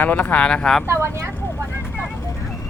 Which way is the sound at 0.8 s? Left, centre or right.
Right.